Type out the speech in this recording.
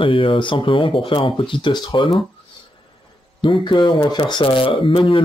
Et simplement pour faire un petit test run. Donc on va faire ça manuellement.